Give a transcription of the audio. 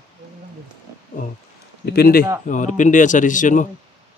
Oh. Depende. Oh, depende yan sa desisyon mo.